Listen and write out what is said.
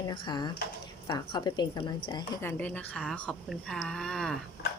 นะคะ ฝากเข้าไปเป็นกำลังใจให้กันด้วยนะคะ ขอบคุณค่ะ